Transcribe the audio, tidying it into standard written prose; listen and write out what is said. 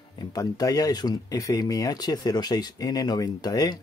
En pantalla es un FMH06N90E.